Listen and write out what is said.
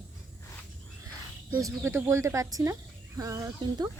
ফেসবুকে তো বলতে পারছি না, কিন্তু।